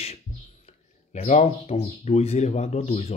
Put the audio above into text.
Legal? Então, 2 elevado a 2. Ó.